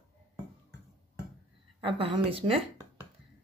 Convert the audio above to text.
अब हम इसमें